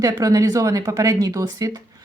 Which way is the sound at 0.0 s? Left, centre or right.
Right.